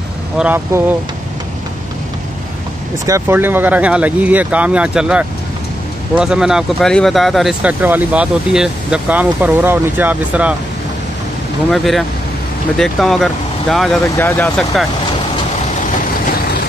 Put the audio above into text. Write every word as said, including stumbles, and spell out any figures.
और आपको स्कैफोल्डिंग वगैरह यहाँ लगी हुई है, काम यहाँ चल रहा है। थोड़ा सा मैंने आपको पहले ही बताया था, रिस्क फैक्टर वाली बात होती है जब काम ऊपर हो रहा हो, नीचे आप इस तरह घूमे फिरें। मैं देखता हूँ अगर जहाँ जहाँ तक जाया जा सकता है।